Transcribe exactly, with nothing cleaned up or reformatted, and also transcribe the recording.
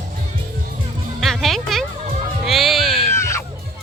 อ่ะแทงแทงนี่